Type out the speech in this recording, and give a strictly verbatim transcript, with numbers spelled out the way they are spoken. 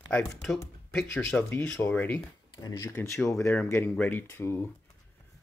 I've took pictures of these already, and as you can see over there, I'm getting ready to